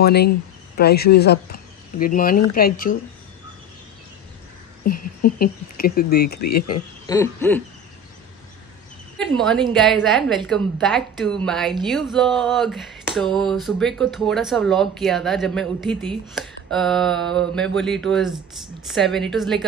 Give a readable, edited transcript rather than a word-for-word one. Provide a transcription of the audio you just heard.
Morning, Praishu is up. Good morning, Praishu. कैसे देख रही है? Good morning guys and welcome back to my new vlog. तो सुबह को थोड़ा सा व्लॉग किया था जब मैं उठी थी। मैं बोली it was 7, it was like.